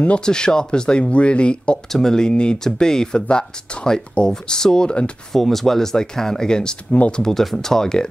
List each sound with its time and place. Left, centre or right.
0.2 s speech: centre
1.9 s speech: centre
5.3 s speech: centre
7.3 s speech: centre